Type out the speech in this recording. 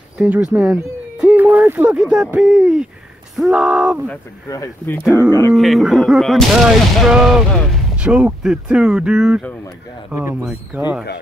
Dangerous man. Teamwork, look at that pea. Slob. That's a great peacock. Got a cable, bro. Nice, bro. Choked it too, dude. Oh my god. Oh my gosh.